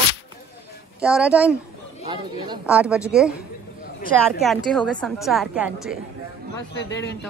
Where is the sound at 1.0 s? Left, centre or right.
Centre.